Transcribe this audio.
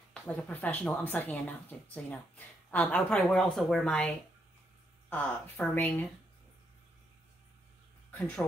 Like a professional, I'm sucking in now too, so you know. I would probably also wear my firming control.